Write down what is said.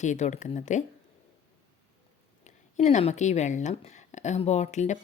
ചെയ്ത് കൊടുക്കുന്നത്. ഇനി നമുക്ക് ഈ വെള്ളം ബോട്ടിലിന്റെ